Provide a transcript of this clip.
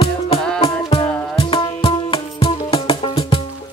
বাতাসে।